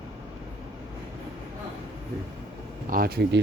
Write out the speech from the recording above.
아주.